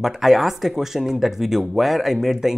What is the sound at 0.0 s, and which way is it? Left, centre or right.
Speech, centre.